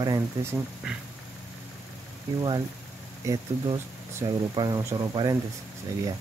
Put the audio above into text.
Paréntesis igual, estos dos se agrupan en un solo paréntesis, sería.